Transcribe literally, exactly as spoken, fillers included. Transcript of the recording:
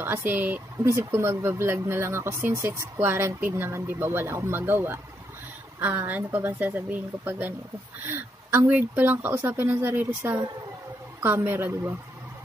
Kasi, inisip ko magba-vlog na lang ako since it's quarantine naman, di ba? Wala akong magawa. Ah, ano pa ba sasabihin ko pag ganito? Ang weird palang kausapin ng sarili sa camera, di ba?